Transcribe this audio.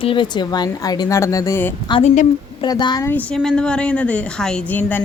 വെച്ച് വൻ അടി നടന്നത്. അതിന്റെ പ്രധാന വിഷയം എന്ന് പറയുന്നത് ഹൈജീൻ തന്നെ.